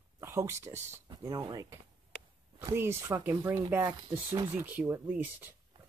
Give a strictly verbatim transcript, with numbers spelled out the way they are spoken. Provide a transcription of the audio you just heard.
Hostess. You know, like, please fucking bring back the Suzy Q at least.